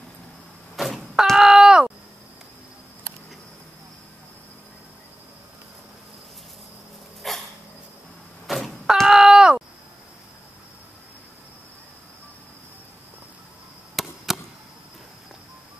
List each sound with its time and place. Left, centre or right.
0.7 s door: centre
7.2 s dog: centre
8.5 s door: centre
13.9 s chop: centre